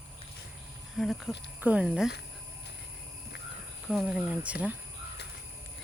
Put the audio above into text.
അവിടെ കൊക്കോ ഉണ്ട്. കൊക്കോ മരം കാണിച്ചുതരാം.